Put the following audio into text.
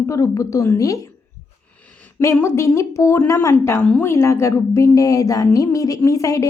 రుబ్బుతుంది. మేము దీన్ని పూర్ణం అంటాము. ఇలాగ రుబ్బిండే దాన్ని. మీ సైడ్.